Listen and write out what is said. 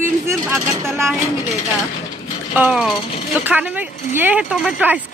सिर्फ अगरतला ही मिलेगा। ओ, तो खाने में ये है टोमेटो।